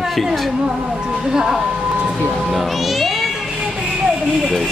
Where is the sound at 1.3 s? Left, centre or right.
Centre.